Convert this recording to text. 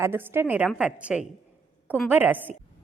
அதிர்ஷ்ட நிறம் பச்சை. கும்பராசி.